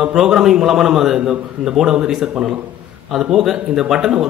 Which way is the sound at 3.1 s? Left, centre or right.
Centre.